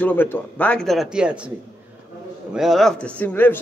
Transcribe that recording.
שלומד תורה. מה הגדרתי העצמית? אומר הרב, תשים לב.